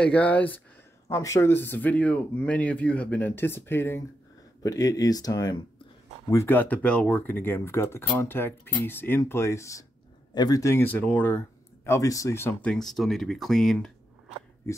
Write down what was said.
Hey guys, I'm sure this is a video many of you have been anticipating, but it is time. We've got the bell working again. We've got the contact piece in place. Everything is in order. Obviously, some things still need to be cleaned. These